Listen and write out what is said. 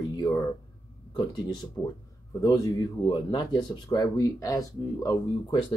Your continued support. For those of you who are not yet subscribed, we request that